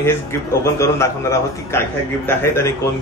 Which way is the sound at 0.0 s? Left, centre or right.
Centre.